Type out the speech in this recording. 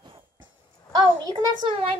Oh, you can have some of my